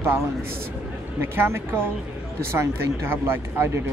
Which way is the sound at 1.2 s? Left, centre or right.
Right.